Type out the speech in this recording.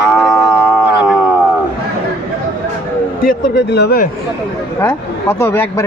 73 করে দিলে হবে? হ্যাঁ, কত হবে একবারে?